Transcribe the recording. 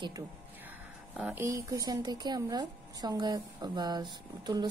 K2। এই ইকুয়েশন থেকে আমরা সংজ্ঞা বা তুল্য।